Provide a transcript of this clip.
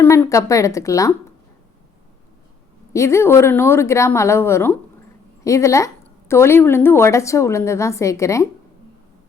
Measurement கப்பை எடுத்துக்கலாம். இது ஒரு 100 கிராம் அளவு வரும். இதில் தொளி உளுந்து உடச்ச உளுந்து தான் சேர்க்குறேன்.